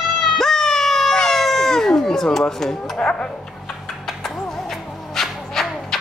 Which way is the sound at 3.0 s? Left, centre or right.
Centre.